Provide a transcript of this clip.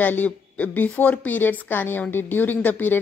Before periods కానివ్వండి, during the periods.